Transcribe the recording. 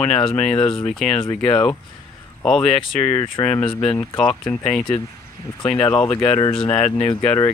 Point out as many of those as we can as we go. All the exterior trim has been caulked and painted. We've cleaned out all the gutters and added new gutter